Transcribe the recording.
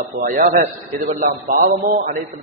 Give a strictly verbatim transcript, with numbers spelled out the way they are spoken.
ஆக்குவாயாக. எதுவெல்லாம் பாவமோ அனைத்தும்.